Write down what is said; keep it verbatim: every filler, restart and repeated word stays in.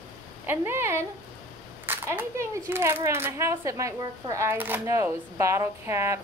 And then anything that you have around the house that might work for eyes and nose, bottle cap,